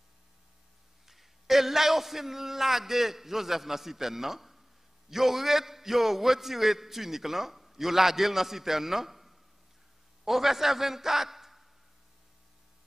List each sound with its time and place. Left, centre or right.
1.0 s a man's voice: centre